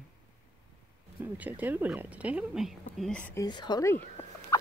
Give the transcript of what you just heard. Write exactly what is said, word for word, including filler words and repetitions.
We checked everybody out today, haven't we? And this is Holly.